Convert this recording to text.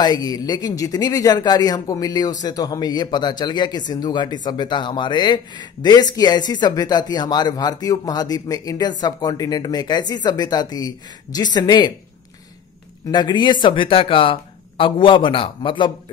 पाएगी। लेकिन जितनी भी जानकारी हमको मिली उससे तो हमें यह पता चल गया कि सिंधु घाटी सभ्यता हमारे देश की ऐसी सभ्यता थी, हमारे भारतीय उपमहाद्वीप में, इंडियन सब कॉन्टिनेंट में एक ऐसी सभ्यता थी जिसने नगरीय सभ्यता का अगुआ बना, मतलब।